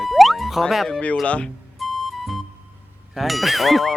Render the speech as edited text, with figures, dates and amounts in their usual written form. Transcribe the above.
ขอแบบ วิวเหรอ ใช่